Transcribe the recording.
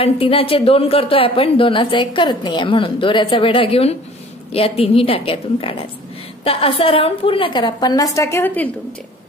आणि तीनाचे दोन करतोय आपण, दोनाचा एक करत नाही आहे, म्हणून दोऱ्याचा वेढा घेऊन या तिन्ही टाक्यातून काढायचा. तर असा राऊंड पूर्ण करा, 50 टाके होतील तुमचे.